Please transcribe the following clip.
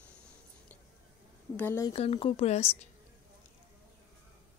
Bell icon को press.